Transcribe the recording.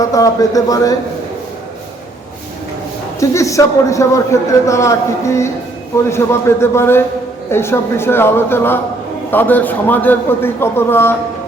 তারা পেতে পারে, চিকিৎসা পরিষেবার ক্ষেত্রে তারা কী কী পরিষেবা পেতে পারে, এইসব বিষয়ে আলোচনা, তাদের সমাজের প্রতি কতটা।